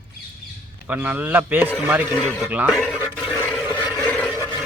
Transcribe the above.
இப்போ நல்லா பேஸ்ட் மாதிரி கிண்டி விட்டுக்கலாம்.